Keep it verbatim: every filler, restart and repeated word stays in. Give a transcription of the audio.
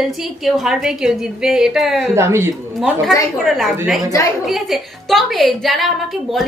খেলছি, কেউ হারবে কেউ জিতবে, এটা আমি জিতবো, মন খারাপ করে লাভ নাই, ঠিক আছে। তবে যারা আমাকে বলে।